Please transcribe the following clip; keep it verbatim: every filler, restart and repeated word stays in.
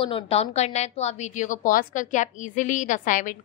Note down करना है, तो आप वीडियो को पॉज करके आप easily in assignment.